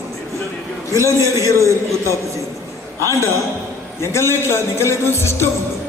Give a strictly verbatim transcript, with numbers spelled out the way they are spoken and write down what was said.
Villain air, hero air ಗೊತ್ತಾಪುಜಿ. And ಎಂಕಲ್ನೆಟ್ಲ ನಿಕಲ್ನೆಟ್ಲ system ಉಂಟು.